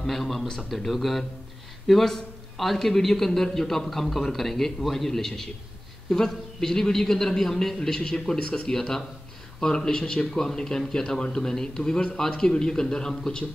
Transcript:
मैं हूं मोहम्मद सफदर डोगर। व्यूअर्स, आज के वीडियो के अंदर जो टॉपिक हम कवर करेंगे वो है जी रिलेशनशिप। व्यूअर्स, पिछली वीडियो के अंदर अभी हमने रिलेशनशिप को डिस्कस किया था और रिलेशनशिप को हमने कायम किया था one two many. तो व्यूअर्स, आज के वीडियो के अंदर हम कुछ